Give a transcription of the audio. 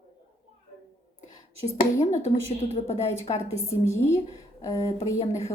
Щось приємне, тому що тут випадають карти сім'ї, приємних.